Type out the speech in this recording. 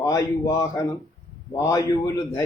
వాయువాహనం, వాయువును.